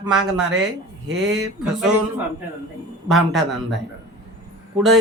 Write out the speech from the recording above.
मागणारे हे फसवून भामटा धंदा आहे. कुठं?